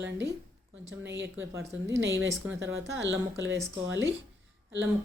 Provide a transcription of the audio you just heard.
కొంచెం నెయ్యి ఎక్కువే పడుతుంది. నెయ్యి వేసుకున్న తర్వాత అల్లం ముక్కలు వేసుకోవాలి. అల్లం.